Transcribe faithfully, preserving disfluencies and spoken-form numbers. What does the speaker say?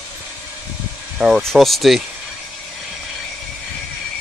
Our trusty.